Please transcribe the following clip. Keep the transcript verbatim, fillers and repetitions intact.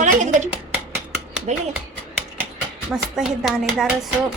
मस्त हे दाणेदार असं.